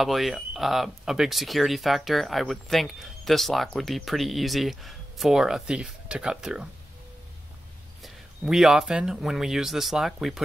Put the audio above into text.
Probably a big security factor. I would think this lock would be pretty easy for a thief to cut through. We often, when we use this lock, we put